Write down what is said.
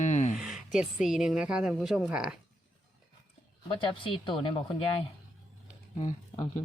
741 นะคะท่านผู้ชมค่ะ บ่จับสี่ตัวเนี่ยบอกคุณยาย เอา